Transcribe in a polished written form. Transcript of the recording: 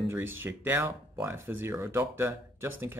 Injuries checked out by a physio or a doctor, just in case.